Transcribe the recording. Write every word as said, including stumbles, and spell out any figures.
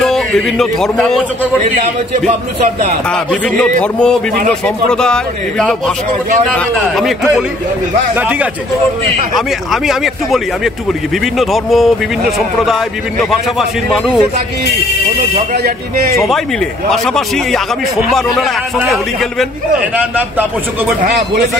বিভিন্ন ধর্ম, হ্যাঁ, বিভিন্ন ধর্ম, বিভিন্ন সম্প্রদায়, বিভিন্ন ভাষা। আমি একটু বলি না, ঠিক আছে, আমি আমি আমি একটু বলি আমি একটু বলি বিভিন্ন ধর্ম, বিভিন্ন সম্প্রদায়, বিভিন্ন ভাষাভাষীর মানুষ কোনো ঝগড়াঝাটি নেই, সবাই মিলে পাশাপাশি এই আগামী সোমবার ওনারা একসঙ্গে হোলি খেলবেন। এনার নাম তাপস চক্রবর্তী। হ্যাঁ, বলে।